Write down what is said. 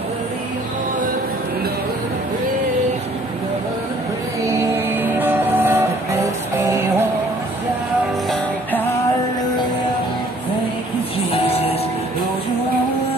All of the honor, and all of the praise, and all of the praise. It makes me wanna shout, hallelujah, thank you, Jesus. Lord, you are.